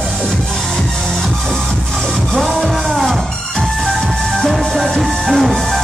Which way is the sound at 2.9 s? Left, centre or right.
Centre.